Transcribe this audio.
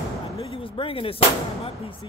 I knew you was bringing it, so I got my PC.